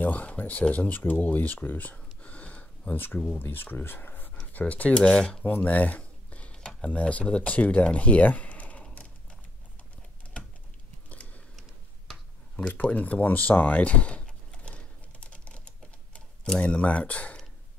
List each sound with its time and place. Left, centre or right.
0.0 s speech: left
4.9 s cutlery: centre
5.4 s a sound: left
6.5 s speech: centre
11.1 s a sound: left
12.8 s typing: left
16.4 s speech: centre